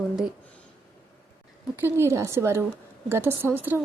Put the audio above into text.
ఉంది. ముఖ్యంగా ఈ రాశివారు గత సంవత్సరం.